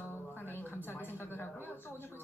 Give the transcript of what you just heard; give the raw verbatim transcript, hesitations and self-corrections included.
상당히 감사하게 생각을 하고요. 또 오늘.